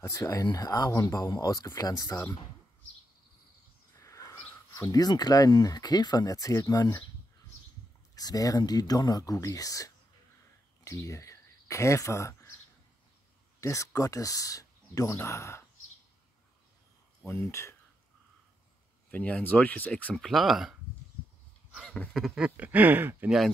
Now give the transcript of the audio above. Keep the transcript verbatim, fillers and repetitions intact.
Als wir einen Ahornbaum ausgepflanzt haben. Von diesen kleinen Käfern erzählt man, es wären die Donnerguggis, die Käfer des Gottes Donner. Und wenn ihr ein solches Exemplar, wenn ihr ein